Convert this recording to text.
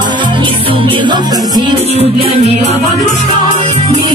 Несу блинов корзиночку для милого дружка.